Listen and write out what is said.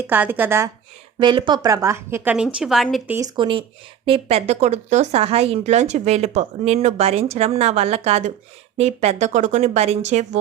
కాదు కదా. వెళ్ళిపో ప్రభా, ఇక్కడి నుంచి వాడిని తీసుకుని నీ పెద్ద కొడుకుతో సహా ఇంట్లోంచి వెళ్ళిపో. నిన్ను భరించడం నా వల్ల కాదు. నీ పెద్ద కొడుకుని భరించే.